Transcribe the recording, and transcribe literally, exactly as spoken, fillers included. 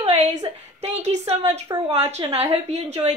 Anyways, thank you so much for watching. I hope you enjoyed.